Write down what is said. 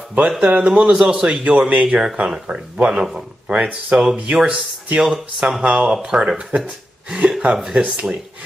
But the moon is also your major arcana card, one of them, right? So you're still somehow a part of it, obviously.